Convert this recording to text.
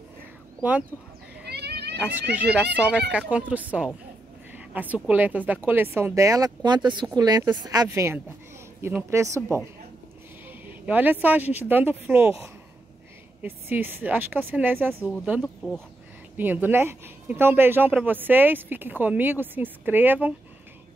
Quanto acho que o girassol vai ficar contra o sol. As suculentas da coleção dela, quantas suculentas à venda. E num preço bom. E olha só, a gente dando flor. Esse, acho que é o Senésio azul, dando flor. Lindo, né? Então, um beijão pra vocês. Fiquem comigo, se inscrevam.